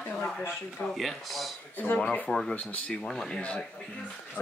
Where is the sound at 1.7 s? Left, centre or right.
Left.